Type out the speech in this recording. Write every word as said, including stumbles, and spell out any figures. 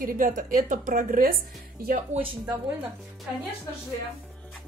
Ребята, это прогресс. Я очень довольна. Конечно же,